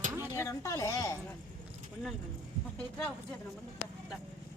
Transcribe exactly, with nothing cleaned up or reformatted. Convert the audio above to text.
నేను ఉంటాలే. ఉండండి. ఇట్లా ఒకటి చేతులు ముందు ఇట్లా.